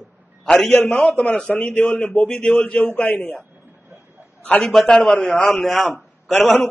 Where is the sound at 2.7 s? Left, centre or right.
Left.